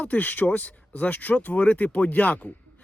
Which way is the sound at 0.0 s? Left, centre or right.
Left.